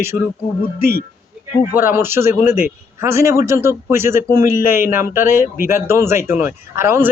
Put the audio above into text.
শুরু কুবুদ্ধি কুপরামর্শ যেগুলো দে, হাসিনা পর্যন্ত কইছে যে কুমিল্লা এই নামটারে বিভাগ দন যাইতো নয়। আর অন।